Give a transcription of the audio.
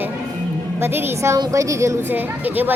બધી દિશાઓ કહી દીધેલું છે કે જે.